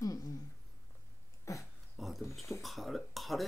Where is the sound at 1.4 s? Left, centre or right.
Left.